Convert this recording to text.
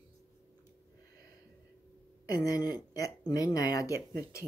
And then at midnight, I get 15.